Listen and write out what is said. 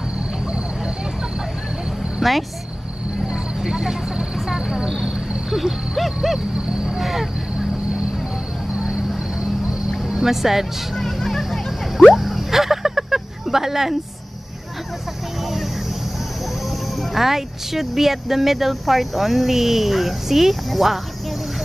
Nice? Massage. Balance. Ah, it should be at the middle part only. See? Wow.